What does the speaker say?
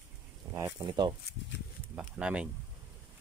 Kaya po nito. Baka namin.